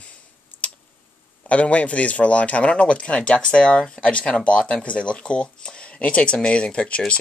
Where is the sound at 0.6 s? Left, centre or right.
Left.